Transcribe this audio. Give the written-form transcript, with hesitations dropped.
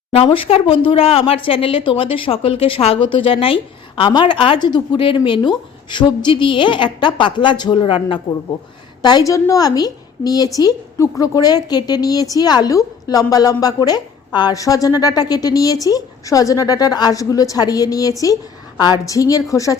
নমস্কার বন্ধুরা, আমার চ্যানেলে তোমাদের সকলকে স্বাগত জানাই। আমার আজ দুপুরের মেনু সবজি দিয়ে একটা পাতলা ঝোল রান্না করব। তাই জন্য আমি নিয়েছি টুকরো করে কেটে নিয়েছি আলু লম্বা লম্বা করে, আর সজনা ডাঁটা কেটে নিয়েছি, সজনা ডাঁটার আঁশগুলো ছাড়িয়ে নিয়েছি, আর ঝিঙের খোসা।